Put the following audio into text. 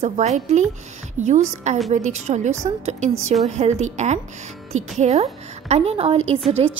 A widely used Ayurvedic solution to ensure healthy and thick hair. Onion oil is rich